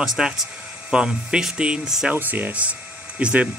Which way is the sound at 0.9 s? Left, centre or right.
Centre.